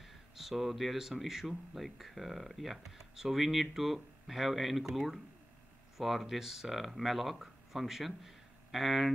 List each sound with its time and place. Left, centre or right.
0.0 s speech: centre